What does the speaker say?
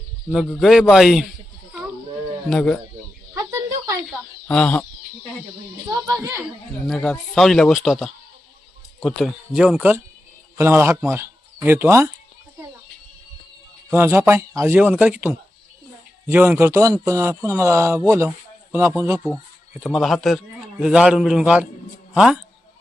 नग गय बाई, नग. हातान देऊ काय का? हा. झोपा घे. नका, सावलीला बसतो आता कुठं. जेवण कर, पुन्हा मला हाक मार, येतो. हा, पुन्हा झोपाय. आज जेवण कर की तू. जेवण करतो आणि पुन्हा पुन्हा मला बोलव, पुन्हा आपण झोपू. इथं मला हातर इथं झाडून बिडून काढ. हा.